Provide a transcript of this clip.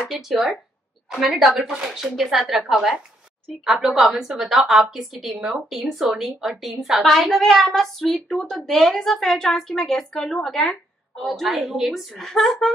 It here. मैंने double protection के साथ रखा हुआ है। आप लोग कमेंट्स में बताओ आप किसकी टीम में हो, टीम सोनी और team Sakshi. By the way, I am a sweet tooth, तो there is a fair chance कि मैं गेस कर लूं। अगेन जो I hate sweets.